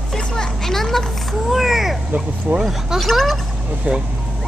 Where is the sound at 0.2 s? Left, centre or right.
Centre.